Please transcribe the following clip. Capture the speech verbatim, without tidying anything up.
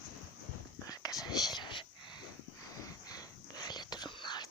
Arkadaşlar, böyle durumlarda.